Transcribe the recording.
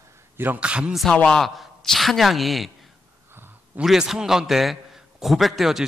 이런 감사와 찬양이 우리의 삶 가운데 고백되어질